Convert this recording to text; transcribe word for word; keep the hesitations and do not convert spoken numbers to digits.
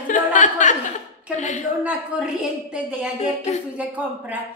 Que me dio una corriente de ayer que fui de compra.